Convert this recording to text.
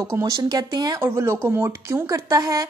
Locomotion कहते हैं। और वो लोकोमोट क्यों करता है?